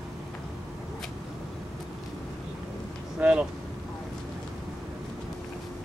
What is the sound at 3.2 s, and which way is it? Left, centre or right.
Vehicle, centre.